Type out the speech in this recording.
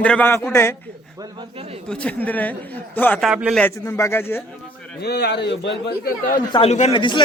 चंद्र बघा कुठे आहे? तो चंद्र आहे तो. आता आपल्याला ह्याच्यातून बघायचे. चालू कर ना, दिसलं.